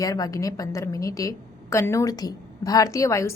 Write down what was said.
11:15 કન્નૂરથી ભારતીય વાયુ.